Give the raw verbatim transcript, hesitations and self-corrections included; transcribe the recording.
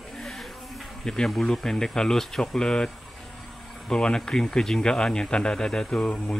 Dia punya bulu pendek halus coklat, berwarna krim kejinggaan, yang tanda dada tu.